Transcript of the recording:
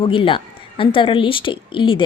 ಹೋಗಿಲ್ಲ. ಅಂಥವರ ಲಿಸ್ಟ್ ಇಲ್ಲಿದೆ.